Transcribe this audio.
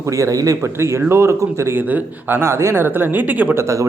கூடிய ரயிலை பற்றி எல்லோருக்கும் தெரியுது. ஆனால் அதே நேரத்தில் நீட்டிக்கப்பட்ட தகவல்.